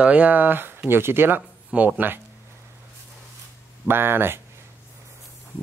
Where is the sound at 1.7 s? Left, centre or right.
Centre.